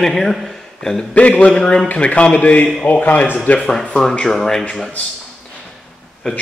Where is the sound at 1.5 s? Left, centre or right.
Centre.